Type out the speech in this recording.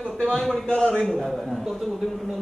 കൃത്യമായി പണിക്കാർ അറിയുന്നത്. കുറച്ച് ബുദ്ധിമുട്ടുണ്ട്.